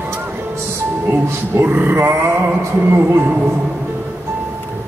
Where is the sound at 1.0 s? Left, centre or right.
Right.